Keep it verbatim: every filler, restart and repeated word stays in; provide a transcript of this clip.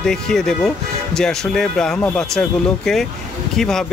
দেখিয়ে দেব যে আসলে ব্রাহ্মা বাচ্চাগুলোকে কিভাবে।